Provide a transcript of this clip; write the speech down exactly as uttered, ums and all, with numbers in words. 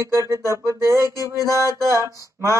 निकट तप देख विधाता।